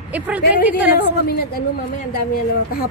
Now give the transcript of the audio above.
Pero hindi April 22 na ako kami nag-ano, mamaya ang dami na naman kahapon.